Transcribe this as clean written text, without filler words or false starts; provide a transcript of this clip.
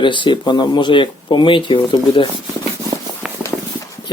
Пересипано. Може, як помить його, то буде.